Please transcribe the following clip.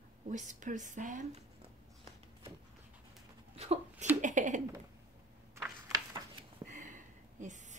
Whisper Sam. The end. Yes.